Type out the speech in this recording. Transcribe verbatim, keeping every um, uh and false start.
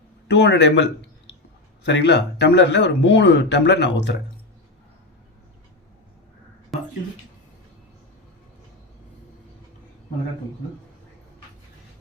Two hundred ML, சரிங்களா? டம்ளரில் ஒரு மூணு டம்ளர் நான் ஊற்றுறேன். மிளகாத்தூள்.